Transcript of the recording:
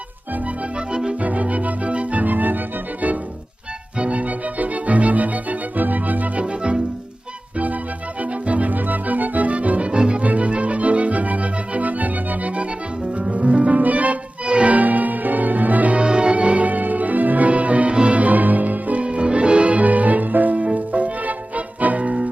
(no speech)